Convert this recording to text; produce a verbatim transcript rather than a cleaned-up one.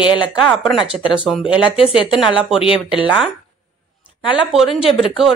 ஏலக்காய், அப்புறம் நட்சத்திர சோம்பு எல்லாத்தையும் சேர்த்து நல்லா பொரிய விட்டுடலாம். நல்லா பொரிஞ்ச பிறகு ஒரு